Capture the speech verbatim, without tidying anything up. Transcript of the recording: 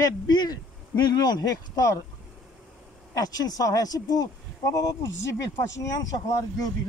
Bir milyon hektar əkin sahəsi bu, baba, bu zibil Paşinyan uşaqları gördük.